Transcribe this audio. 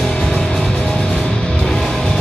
(no speech)